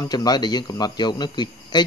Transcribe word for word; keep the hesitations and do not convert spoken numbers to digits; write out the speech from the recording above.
ចម្លើយដែលយើងកំណត់យកនោះគឺ x។